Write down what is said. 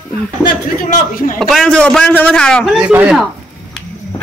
ꯑꯣꯄꯥ, ꯅꯪꯁꯨ ꯑꯃ ꯊꯥꯔꯣ꯫